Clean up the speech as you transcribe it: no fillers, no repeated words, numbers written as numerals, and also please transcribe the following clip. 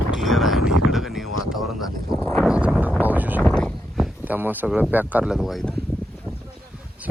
Clear आहे आणि इकडं का नाही वातावरण झाले, 5 मिनिटात पाऊस येऊ शकते, त्यामुळे सगळं पॅक करलं बघा इथं.